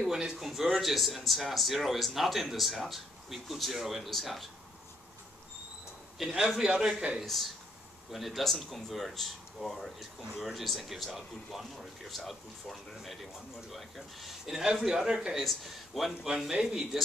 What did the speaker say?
When it converges and says 0 is not in the set, we put 0 in the set. In every other case, when it doesn't converge, or it converges and gives output 1, or it gives output 481, what do I care? In every other case, when maybe this